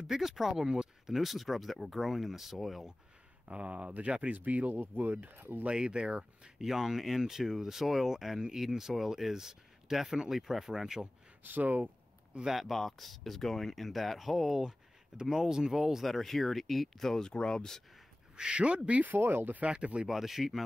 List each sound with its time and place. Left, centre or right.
0.0 s speech: centre
1.1 s speech: centre
3.4 s speech: right
4.4 s speech: right
5.7 s speech: centre
6.6 s speech: centre
11.4 s speech: right
12.5 s speech: centre
14.6 s speech: centre
16.1 s speech: centre
18.3 s speech: centre
19.0 s speech: right
19.6 s speech: right
20.1 s speech: centre